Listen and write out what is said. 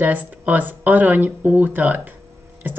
Ezt az arany útat, ezt